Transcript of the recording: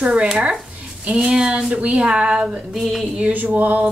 Rare. And we have the usual